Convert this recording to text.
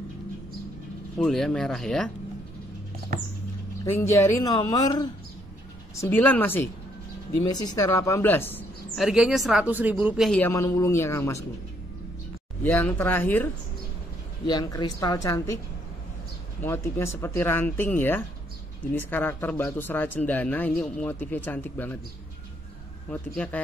Full ya, merah ya. Ring jari nomor 9 masih. Dimensi sekitar 18. Harganya Rp100.000 Yaman Wulung ya Kang Masku. Yang terakhir, yang kristal cantik, motifnya seperti ranting ya. Jenis karakter batu serat cendana, ini motifnya cantik banget nih. Motifnya kayak